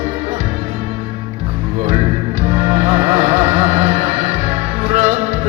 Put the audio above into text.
그 얼마나 울었.